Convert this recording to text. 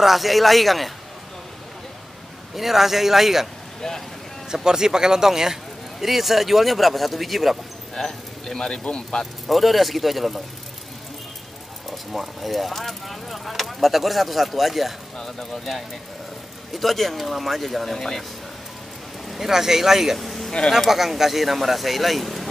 Rahasia Ilahi Kang ya? Ini rahasia ilahi Kang. Ya. Seporsi pakai lontong ya. Jadi sejualnya berapa? Satu biji berapa? 5.004. Oh, udah segitu aja lontong. Oh, semua. Ya. Batagor satu-satu aja. Batagornya ini. Itu aja yang lama aja, jangan yang panas. Ini rahasia ilahi kan? Kenapa Kang kasih nama rahasia ilahi?